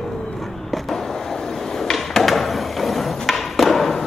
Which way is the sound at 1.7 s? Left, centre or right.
Centre.